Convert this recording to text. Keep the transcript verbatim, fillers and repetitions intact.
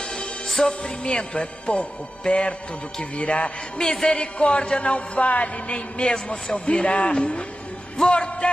Sofrimento é pouco perto do que virá. Misericórdia não vale nem mesmo se eu virar. Vortex.